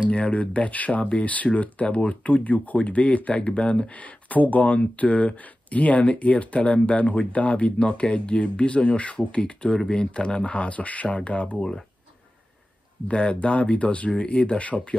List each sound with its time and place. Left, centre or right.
0.1 s speech: left
3.9 s speech: left
13.1 s speech: left